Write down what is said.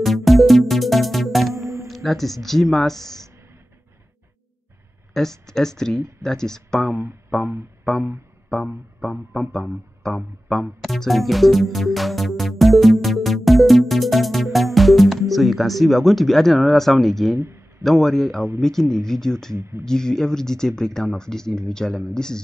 That is G mass S3, that is pam pam pam pam pam pam pam pam pam. So you get it. So you can see we are going to be adding another sound again. Don't worry, I'll be making a video to give you every detailed breakdown of this individual element. This is